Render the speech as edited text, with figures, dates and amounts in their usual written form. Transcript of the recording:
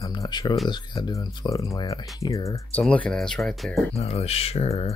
I'm not sure what this guy doing floating way out here. So I'm looking at it, it's right there. I'm not really sure.